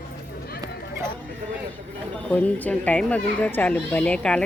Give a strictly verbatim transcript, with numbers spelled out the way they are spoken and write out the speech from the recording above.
కొంచెం టైం వదిలితే చాలు, భలే కాల.